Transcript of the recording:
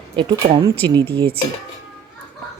একটু কম চিনি দিয়েছি।